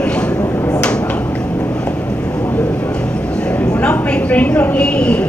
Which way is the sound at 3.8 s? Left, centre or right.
Left.